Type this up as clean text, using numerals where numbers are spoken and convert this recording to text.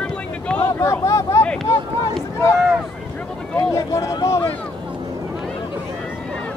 Dribbling the goal, girl. Up, up, up, hey, come on, come on, dribble the goal. India, go to the ball, baby.